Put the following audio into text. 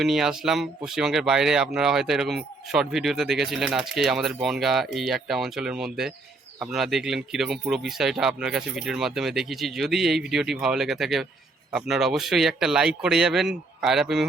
নিয়ে আসলাম পশ্চিমবঙ্গের বাইরে। আপনারা হয়তো এরকম শর্ট ভিডিওতে দেখেছিলেন, আজকে আমাদের বনগাঁ এই একটা অঞ্চলের মধ্যে আপনারা দেখলেন কীরকম পুরো বিষয়টা আপনার কাছে ভিডিওর মাধ্যমে দেখিয়েছি। যদি এই ভিডিওটি ভালো লেগে থাকে আপনারা অবশ্যই একটা লাইক করে যাবেন। পায়রা প্রেমী।